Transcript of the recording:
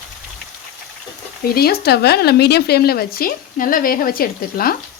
இதையும் ஸ்டவ்வை நல்லா மீடியம் ஃப்ளேமில் வச்சு நல்லா வேக வச்சு எடுத்துக்கலாம்.